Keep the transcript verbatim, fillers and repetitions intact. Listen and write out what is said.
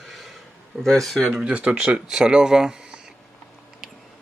Wersja dwudziestotrzycalowa.